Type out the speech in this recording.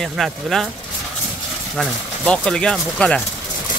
Mehnat bilan mana boqilgan buqalar.